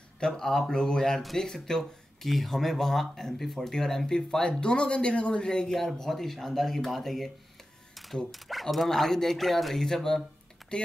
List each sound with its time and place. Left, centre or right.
0.4 s speech: centre
7.9 s a sound: centre
8.3 s speech: centre